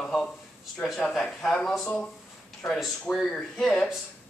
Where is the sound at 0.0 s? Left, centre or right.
Centre.